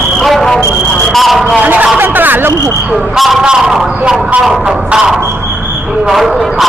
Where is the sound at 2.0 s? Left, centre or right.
Right.